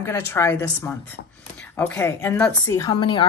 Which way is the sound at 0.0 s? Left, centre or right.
Centre.